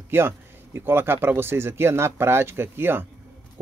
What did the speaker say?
Aqui, ó, e colocar para vocês aqui, ó, na prática aqui, ó.